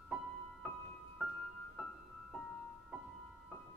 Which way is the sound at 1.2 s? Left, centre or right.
Centre.